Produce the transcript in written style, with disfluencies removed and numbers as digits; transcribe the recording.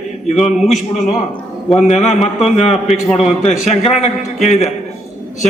ಇದೊಂದು ಮುಗಿಸ್ಬಿಡೋನು, ಒಂದಿನ ಮತ್ತೊಂದು ದಿನ ಫಿಕ್ಸ್ ಮಾಡುವಂತೆ ಶಂಕರಣ್ಣ ಕೇಳಿದೆ.